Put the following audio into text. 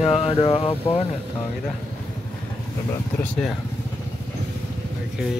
Ada apa kan nggak tahu kita. Balap terus ya. Oke.